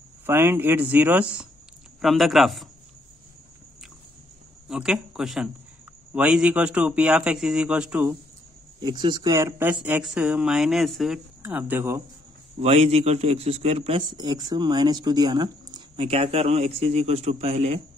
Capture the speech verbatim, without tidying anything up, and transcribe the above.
Find its zeros from the graph. Okay, question y is equals to p of x is equals to x square plus x minus, अब देखो y is equal to x square plus x minus two दिया ना, मैं क्या कर रहा हूँ, x is equal to पहले।